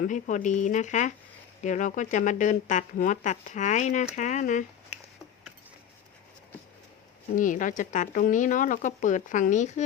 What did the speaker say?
ให้พอดีนะคะ เดี๋ยวเราก็จะมาเดินตัดหัวตัดท้ายนะคะนะ นี่เราจะตัดตรงนี้เนาะเราก็เปิดฝั่งนี้ขึ้น